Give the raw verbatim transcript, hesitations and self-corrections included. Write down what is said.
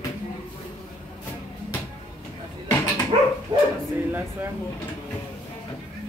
Así las hago.